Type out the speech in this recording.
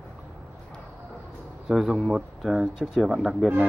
Rồi dùng một chiếc chìa vặn đặc biệt này.